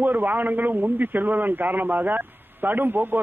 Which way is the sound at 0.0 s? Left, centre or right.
Right.